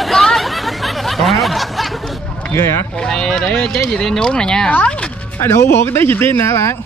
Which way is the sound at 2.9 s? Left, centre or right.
Centre.